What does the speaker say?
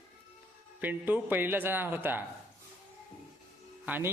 पिंटू पहिलीला जाणार होता आणि.